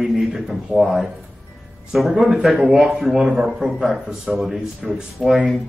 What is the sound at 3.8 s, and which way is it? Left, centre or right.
Speech, centre.